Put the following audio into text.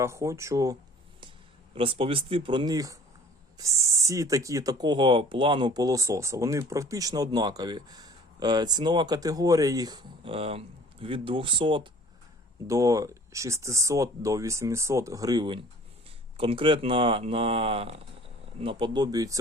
Хочу розповісти про них всі такі такого плану пилососи. Вони практично однакові. Цінова категорія їх від 200 до 600 до 800 гривень. Конкретно на подобі.